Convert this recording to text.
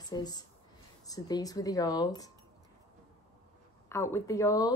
So these were the old. Out with the old.